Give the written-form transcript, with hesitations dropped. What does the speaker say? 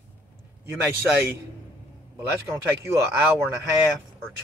You may say, well, that's going to take you an hour and a half or